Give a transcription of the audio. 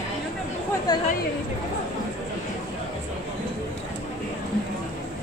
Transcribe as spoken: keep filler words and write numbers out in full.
Yo te empujo, estás ahí y dije, ¿qué pasa?